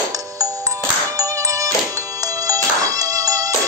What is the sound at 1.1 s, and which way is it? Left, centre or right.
Music, right.